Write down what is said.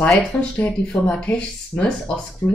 Weiteren stellt die Firma TechSmith aus.